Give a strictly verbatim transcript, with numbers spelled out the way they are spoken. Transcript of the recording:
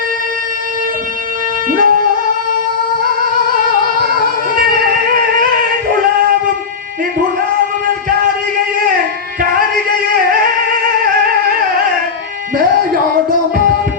நின்றுலாவும் நின்றுலாவும் காரிகையே காரிகையே. மேயாடமா.